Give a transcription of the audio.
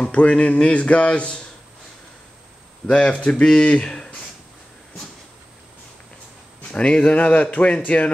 I'm putting in these guys. They have to be, I need another 20 and